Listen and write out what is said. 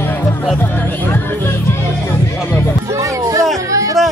Bırak, bırak.